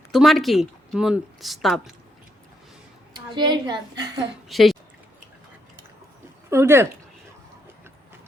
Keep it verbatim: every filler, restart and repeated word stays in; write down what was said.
তোমার কি মস্তাব? সেই স্বাদ। সেই ওই যে।